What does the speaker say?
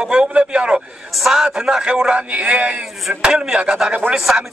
გვეუბნებიან, რომ საათნახევრიანი ფილმია გადაღებული 3.